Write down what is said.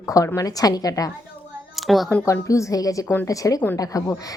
খড় মানে ছানি কাটা। ও এখন কনফিউজ হয়ে গেছে কোনটা ছেড়ে কোনটা খাবো।